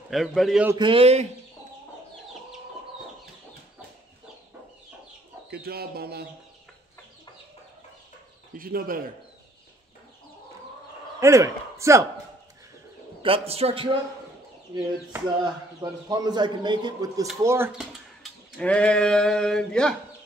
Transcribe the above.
Everybody okay? Good job, Mama. You should know better. Anyway, so got the structure up. It's about as plumb as I can make it with this floor. And yeah.